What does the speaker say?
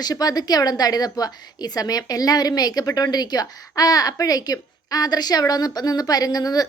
പതുക്കെ അവിടെ തടി തപ്പുക. ഈ സമയം എല്ലാവരും മേക്കപ്പ് ഇട്ടുകൊണ്ടിരിക്കുക. അപ്പോഴേക്കും ആദർശ് അവിടെ നിന്ന് പരുങ്ങുന്നത്.